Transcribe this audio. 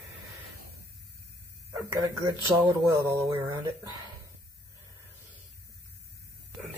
I've got a good solid weld all the way around it.